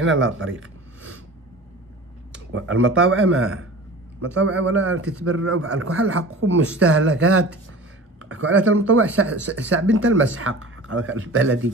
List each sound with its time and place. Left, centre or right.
0.0 s speech: right
2.5 s a man's voice: right